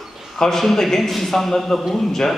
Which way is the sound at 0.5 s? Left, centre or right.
Centre.